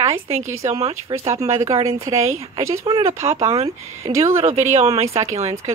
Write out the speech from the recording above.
Guys, thank you so much for stopping by the garden today. I just wanted to pop on and do a little video on my succulents because